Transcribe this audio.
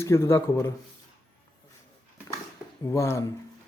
Skill तू दाखव बरं. One.